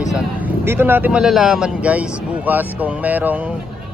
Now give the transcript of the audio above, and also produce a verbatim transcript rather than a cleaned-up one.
Dito natin malalaman, guys, bukas kung merong